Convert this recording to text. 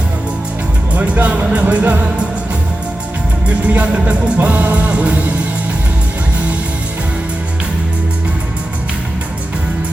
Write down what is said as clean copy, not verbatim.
Гойда мене, гойда, між м'яти та купали.